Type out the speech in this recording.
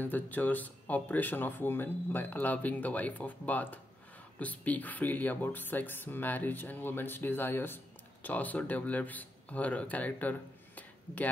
The church's oppression of women by allowing the wife of Bath to speak freely about sex, marriage, and women's desires. Chaucer develops her character.